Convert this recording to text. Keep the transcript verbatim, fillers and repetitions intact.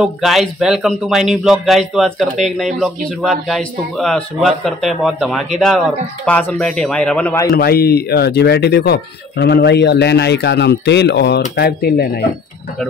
तो guys welcome to my new blog guys. तो आज करते हैं एक नए ब्लॉग की शुरुआत गाइस। तो शुरुआत करते हैं बहुत धमाकेदार। और पास में बैठे हमारे रमन भाई भाई जी बैठे देखो रमन भाई लेन आई का नाम तेल और काय तेल लेना आई।